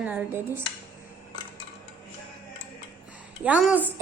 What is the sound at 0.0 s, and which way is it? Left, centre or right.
Speech, centre.